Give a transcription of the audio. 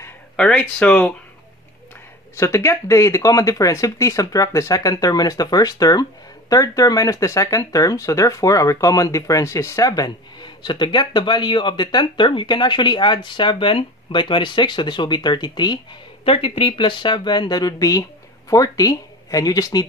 Alright, so to get the common difference, simply subtract the second term minus the first term, third term minus the second term. So therefore, our common difference is 7. So to get the value of the 10th term, you can actually add 7 by 26. So this will be 33. 33 plus 7, that would be 40. And you just need